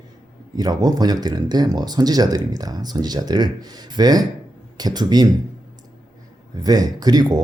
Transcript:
이라고 번역되는데 뭐 선지자들입니다. 선지자들. ו 케투빔 ו 그리고.